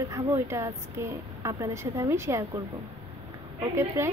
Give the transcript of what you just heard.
খাবো এটা আজকে আপনাদের সাথে আমি শেয়ার করব। Okay friend.